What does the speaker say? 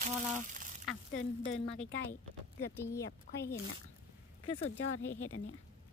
พอเราอ่ะเดินเดินมาใกล้ๆ เกือบจะเหยียบค่อยเห็นอะคือสุดยอดเห็ดอันเนี้ย